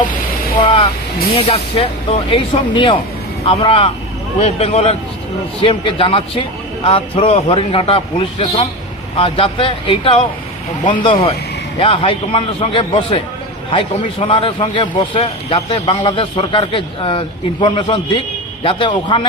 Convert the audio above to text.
ওরা নিয়ে যাচ্ছে। তো এইসব নিয়েও আমরা ওয়েস্ট বেঙ্গলের সিএমকে জানাচ্ছি throw Haringhata police station, যাতে এইটাও বন্ধ হয়। ইয়া হাইকমান্ডের সঙ্গে বসে, হাই কমিশনারের সঙ্গে বসে যাতে বাংলাদেশ সরকারকে ইনফরমেশন দিক, যাতে ওখানে।